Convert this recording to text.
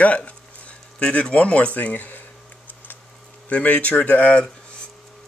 They did one more thing. They made sure to add